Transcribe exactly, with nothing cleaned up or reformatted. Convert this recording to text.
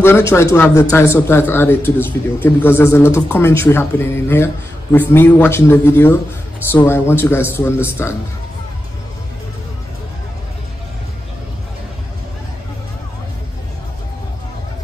Gonna try to have the Thai subtitle added to this video, okay, because there's a lot of commentary happening in here with me watching the video, so I want you guys to understand.